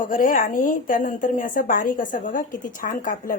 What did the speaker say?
वगैरे. आणि त्यानंतर मी असं बारीक असं बघा किती छान कापलं.